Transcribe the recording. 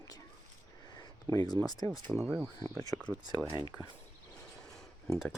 Тому їх змастив, встановив, бачу, крутиться легенько. Так.